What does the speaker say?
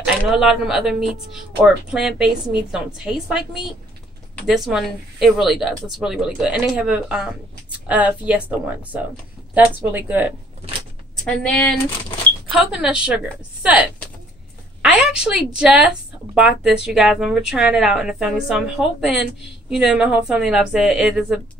I know a lot of them other meats or plant-based meats don't taste like meat. This one, it really does. It's really, really good. And they have a Fiesta one, so that's really good. And then coconut sugar. So I actually just bought this, you guys, and we're trying it out in the family. So I'm hoping, you know, my whole family loves it. It is a